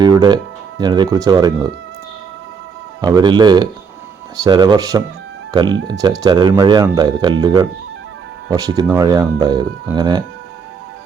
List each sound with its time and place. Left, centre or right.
0.0 s speech: centre
3.0 s speech: centre